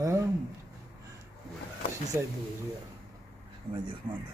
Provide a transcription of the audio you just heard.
Shi s-aibã. Shi ma ghirmanda.